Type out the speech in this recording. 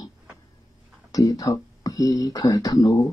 ទី12ខែធ្នូ។